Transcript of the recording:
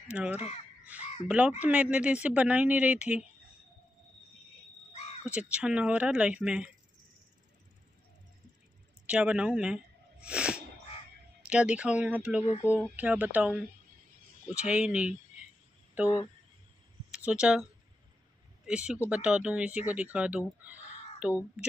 और ब्लॉग तो मैं इतने दिन से बना ही नहीं रही थी, कुछ अच्छा ना हो रहा लाइफ में, क्या बनाऊँ मैं, क्या दिखाऊँ आप लोगों को, क्या बताऊँ, कुछ है ही नहीं। तो सोचा इसी को बता दूँ, इसी को दिखा दूँ। तो जो।